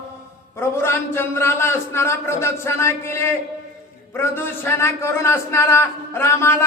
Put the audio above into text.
प्रभू रामचंद्राला असणारा प्रदक्षिणा केले. प्रदक्षिणा करून असणारा रामाला.